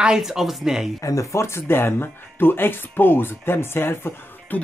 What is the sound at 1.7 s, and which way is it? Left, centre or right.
Speech, left.